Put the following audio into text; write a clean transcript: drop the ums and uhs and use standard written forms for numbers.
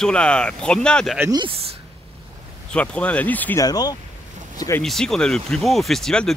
Sur la promenade à Nice, finalement, c'est quand même ici qu'on a le plus beau festival de